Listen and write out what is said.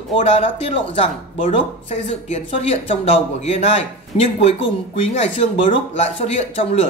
Oda đã tiết lộ rằng Brook sẽ dự kiến xuất hiện trong đầu của Gear 9, nhưng cuối cùng quý ngài xương Brook lại xuất hiện trong lửa.